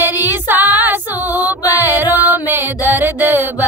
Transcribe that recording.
मेरी सासू पैरों में दर्द।